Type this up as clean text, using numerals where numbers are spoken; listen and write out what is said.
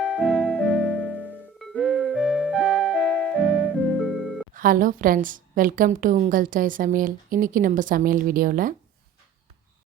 Hello friends, welcome to உங்கள் சாய் சமையல். இன்றைக்கி நம்ம சமையல் வீடியோவில்.